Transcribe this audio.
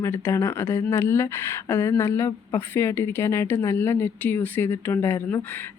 എടുത്താണ്. അതായത് നല്ല പഫി ആയിട്ടിരിക്കാനായിട്ട് നല്ല നെറ്റ് യൂസ് ചെയ്തിട്ടുണ്ടായിരുന്നു.